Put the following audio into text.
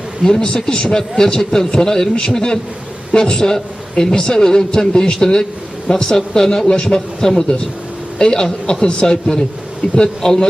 28 Şubat gerçekten sona ermiş midir? Yoksa elbise ve yöntem değiştirerek maksatlarına ulaşmakta mıdır? Ey akıl sahipleri, ibret alma.